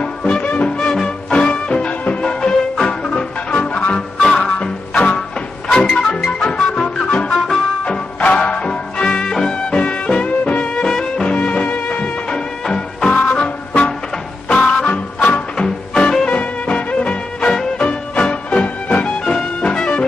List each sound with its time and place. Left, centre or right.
0.0 s music: centre
0.4 s music: left
0.9 s music: centre
7.2 s music: centre
11.3 s music: left
13.1 s music: left
15.1 s music: left
15.5 s music: centre